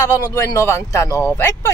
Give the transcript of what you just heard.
2,99. E poi